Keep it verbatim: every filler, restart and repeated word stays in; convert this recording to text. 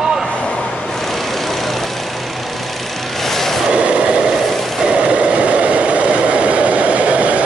(no speech)